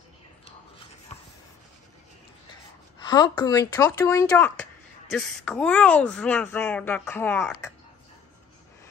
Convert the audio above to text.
Huckering, tottering duck, the squirrels was on the clock.